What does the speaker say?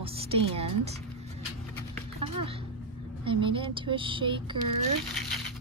Stand. I made it into a shaker.